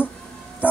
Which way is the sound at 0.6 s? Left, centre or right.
Left.